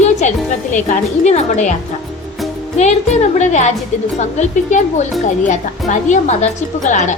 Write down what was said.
ചരിത്രത്തിലേക്കാണ് ഇനി നമ്മുടെ യാത്ര. നേരത്തെ നമ്മുടെ രാജ്യത്തിന് സങ്കല്പിക്കാൻ പോലും കഴിയാത്ത വലിയ മദർഷിപ്പുകളാണ്.